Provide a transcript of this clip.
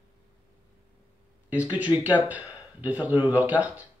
Est-ce que tu es capable de faire de l'overcart?